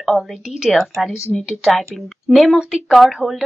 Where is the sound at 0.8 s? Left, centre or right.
Centre.